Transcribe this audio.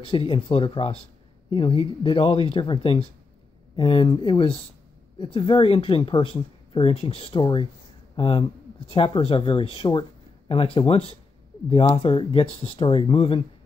City and float across. You know, he did all these different things, and it's a very interesting person, very interesting story. The chapters are very short, and like I said, once the author gets the story moving,